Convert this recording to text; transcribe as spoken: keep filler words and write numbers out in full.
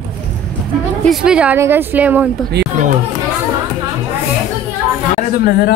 इस पे जाने का, इस फ्लेम ऑन पर। नहीं प्रो। अरे तुम नजर।